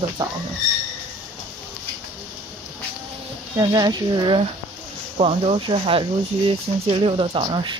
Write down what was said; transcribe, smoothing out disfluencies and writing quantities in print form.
的早上，现在是广州市海珠区星期六的早上。